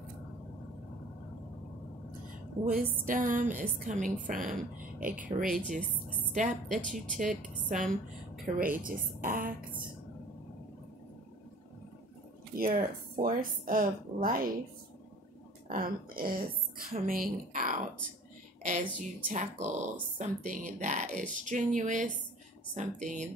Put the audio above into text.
Wisdom is coming from a courageous step that you took, some courageous act. Your force of life is coming out as you tackle something that is strenuous, something